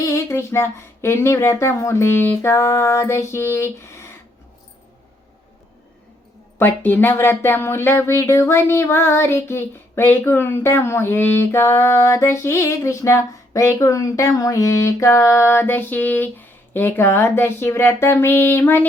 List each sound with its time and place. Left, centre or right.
0.0 s speech: left
6.6 s speech: left